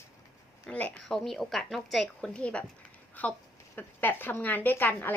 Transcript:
นั่นแหละเขามีโอกาสนอกใจคนที่แบบเขาแบบทำงานด้วยกันอะไร